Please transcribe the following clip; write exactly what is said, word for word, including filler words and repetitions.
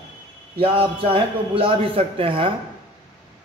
या आप चाहें तो बुला भी सकते हैं।